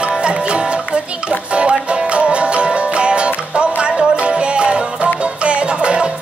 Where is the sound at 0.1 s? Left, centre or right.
Right.